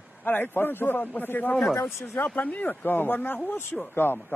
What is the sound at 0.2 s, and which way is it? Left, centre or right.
A man's voice, left.